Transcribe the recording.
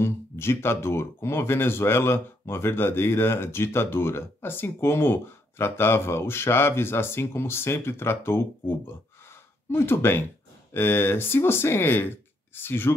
Ditador, como a Venezuela uma verdadeira ditadura, assim como tratava o Chávez, assim como sempre tratou Cuba. Muito bem, se você se julga